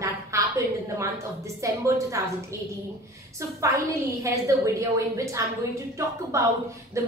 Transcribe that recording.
That happened in the month of December 2018. So finally, here's the video in which I'm going to talk about the